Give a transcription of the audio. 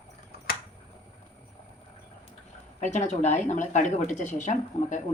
വെളിച്ചെണ്ണ ചൂടായി നമ്മൾ കടുക് പൊട്ടിച്ച ശേഷം നമുക്ക്